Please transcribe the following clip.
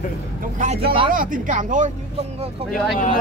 Thực ra nó là tình cảm thôi chứ không.